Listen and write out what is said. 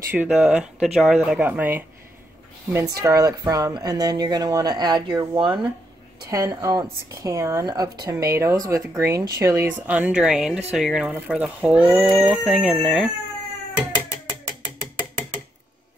To the jar that I got my minced garlic from. And then you're going to want to add your 1 10-ounce can of tomatoes with green chilies undrained. So you're going to want to pour the whole thing in there.